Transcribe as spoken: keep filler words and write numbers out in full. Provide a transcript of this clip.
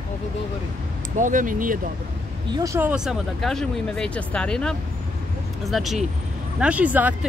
Ovo govori. Boga mi, nije dobro. I još ovo samo da kažem u ime Veća starina, znači, naši zahtevi